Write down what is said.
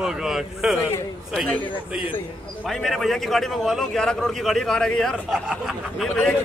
सही है, सही है। भाई मेरे भैया की गाड़ी मंगवा लो, 11 करोड़ की गाड़ी कहाँ रह गई यार? मेरे भैया की।